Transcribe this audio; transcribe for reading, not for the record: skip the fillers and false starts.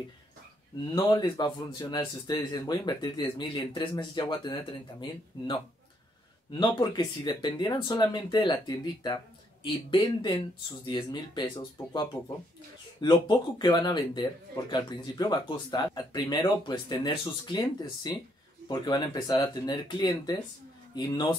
No les va a funcionar si ustedes dicen voy a invertir 10,000 y en 3 meses ya voy a tener 30,000. No. No, porque si dependieran solamente de la tiendita y venden sus 10,000 pesos poco a poco, lo poco que van a vender, porque al principio va a costar, primero pues tener sus clientes, ¿sí? Porque van a empezar a tener clientes y no